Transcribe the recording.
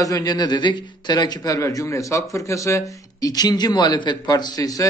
Önce ne dedik? Terakkiperver Cumhuriyet Halk Fırkası, ikinci muhalefet partisi ise